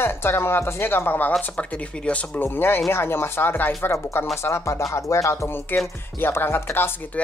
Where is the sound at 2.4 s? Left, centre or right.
Left.